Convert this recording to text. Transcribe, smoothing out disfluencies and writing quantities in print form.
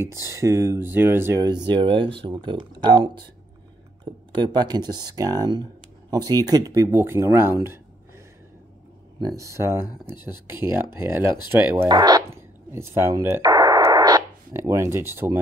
2000, so we'll go out, go back into scan. Obviously you could be walking around. Let's just key up here. Look, straight away it's found it. We're in digital mode.